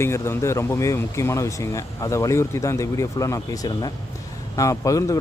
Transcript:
அப்படிங்கிறது வந்து ரொம்பவே முக்கியமான விஷயங்க. அதை வலியுறுத்தி தான் இந்த வீடியோ ஃபுல்லாக நான் பேசியிருந்தேன். நான் பகிர்ந்து.